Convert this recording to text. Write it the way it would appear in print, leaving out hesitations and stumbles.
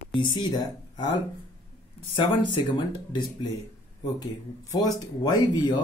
We see the all 7 segment display. Okay, first why we are